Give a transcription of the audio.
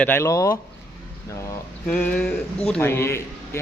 ได้ลอ เนาะ คืออู้เถิง ไป